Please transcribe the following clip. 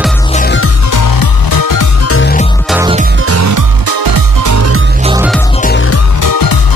(no speech)